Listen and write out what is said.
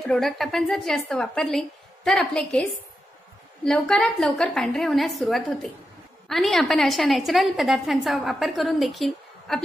Product आपण जर जास्त वापरले तर आपले केस लवकरात लवकर पांढरे होण्यास सुरुवात होते आणि आपण अशा नॅचरल पदार्थांचा वापर करून देखील.